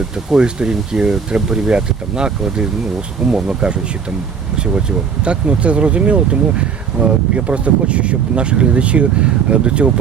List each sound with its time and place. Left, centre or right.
0.3 s speech: centre